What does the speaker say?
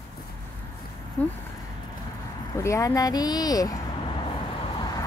응? 우리 하나리.